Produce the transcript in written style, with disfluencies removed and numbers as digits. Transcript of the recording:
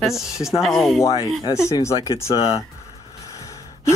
She's not all white. That seems like it's.